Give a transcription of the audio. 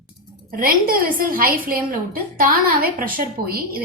2 whistle high ஃப்ளேமில் விட்டு தானாகவே ப்ரெஷர் போய் இதை.